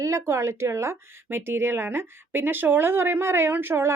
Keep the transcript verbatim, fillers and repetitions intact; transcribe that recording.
ക്വാളിറ്റിയുള്ള മെറ്റീരിയലാണ്. പിന്നെ ഷോൾ എന്ന് പറയുമ്പോൾ റയോൺ ഷോളാണ്.